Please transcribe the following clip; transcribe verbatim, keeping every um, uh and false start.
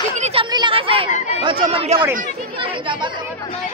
চিকনি চামড়ি লাগাইছে। আচ্ছা, আমরা ভিডিও করেন।